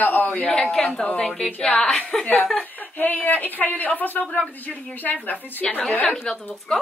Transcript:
Oh ja. Je herkent dat, denk ik. Ja. Ja. Hey, ik ga jullie alvast wel bedanken dat jullie hier zijn vandaag. Ik vind het superleuk. Ja, nou, dankjewel dat we mochten komen.